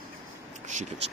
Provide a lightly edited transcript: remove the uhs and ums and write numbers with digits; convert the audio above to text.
She looks